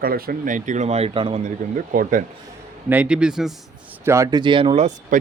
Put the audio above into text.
Collection നൈറ്റികളുമായിട്ടാണ് വന്നിരിക്കുന്നത്. Cotton nightie business start ചെയ്യാനുള്ള.